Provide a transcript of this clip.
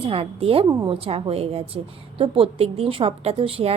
ঝাঁট দিয়ে মোছা হয়ে গেছে। তো প্রত্যেক দিন সবটা তো শেয়ার।